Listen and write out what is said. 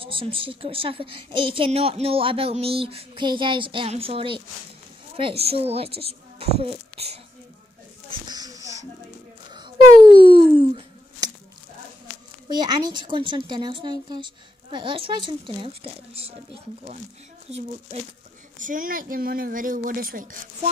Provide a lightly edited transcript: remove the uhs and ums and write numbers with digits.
Some secret stuff you cannot know about me. Okay, guys, I'm sorry. Right, so let's just put. Woo! Well, yeah, I need to go on something else now, guys. Right, let's try something else, guys, that we can go on. Because, like, soon, like, the morning video, what is like.